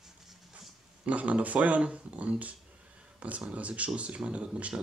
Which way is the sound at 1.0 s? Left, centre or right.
Right.